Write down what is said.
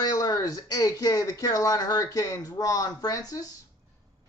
Whalers, aka the Carolina Hurricanes, Ron Francis.